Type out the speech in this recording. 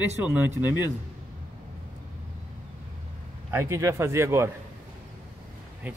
Impressionante, não é mesmo? Aí o que a gente vai fazer agora? A gente